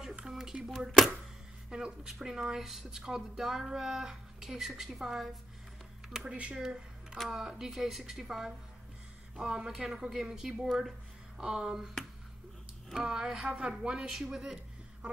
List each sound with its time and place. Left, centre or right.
0.2 s a sound: centre
0.7 s speech: centre
1.7 s speech: centre
6.3 s speech: right
6.6 s a sound: centre
7.2 s speech: centre
12.9 s speech: centre